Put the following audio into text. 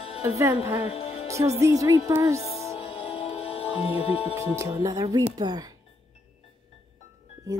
A vampire kills these reapers. Only a reaper can kill another reaper.